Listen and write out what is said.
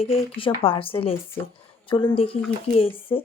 থেকে কী সব পার্সেল এসছে, চলুন দেখি কী কী এসছে।